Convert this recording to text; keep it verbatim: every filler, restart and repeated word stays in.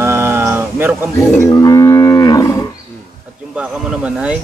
Uh, meron kang buko. At yung baka mo naman ay